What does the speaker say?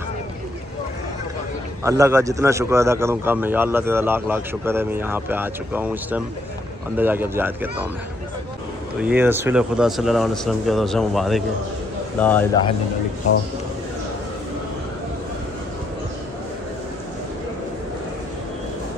अल्लाह का जितना शुक्र अदा करूँ कम है। या अल्लाह तेरा लाख लाख शुक्र है, मैं यहाँ पे आ चुका हूँ इस टाइम। अंदर जाके अब ज़ियारत करता हूँ मैं। तो ये रसूल खुदा सल्लल्लाहु अलैहि वसल्लम के रोज़ा मुबारक है, ला इलाहा इल्लल्लाह लिखा हो।